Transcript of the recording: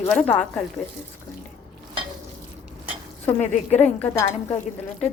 కూడా బాగా కలిపేసేసుకోండి. సో మీ దగ్గర ఇంకా దానిమ్మకాయ గింజలు ఉంటే.